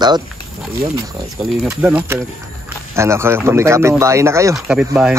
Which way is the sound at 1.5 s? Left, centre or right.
Centre.